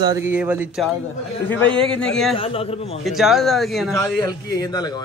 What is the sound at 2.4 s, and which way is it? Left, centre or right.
Speech, centre.